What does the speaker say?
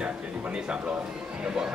เดี๋ยววันนี้300แล้วบอก